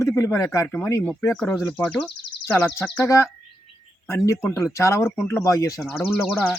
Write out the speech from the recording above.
పిలుపు అనే కార్యక్రమాన్ని ఈ 31 రోజుల పాటు చాలా చక్కగా అన్ని కుంటలు, చాలా వరకు కుంటలు బాగు చేశాను. అడవుల్లో కూడా.